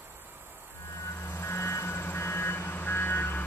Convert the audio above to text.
(no speech)